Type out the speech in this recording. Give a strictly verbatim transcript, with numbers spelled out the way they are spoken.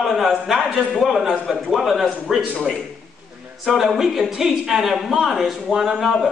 In us, not just dwell in us, but dwell in us richly, so that we can teach and admonish one another.